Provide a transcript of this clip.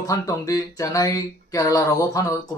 Phan tongdi, Chennai, Kerala rogo phano.